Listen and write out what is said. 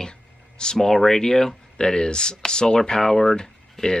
Small radio that is solar powered.